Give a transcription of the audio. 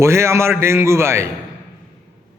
ওহে আমার ডেঙ্গু ভাই।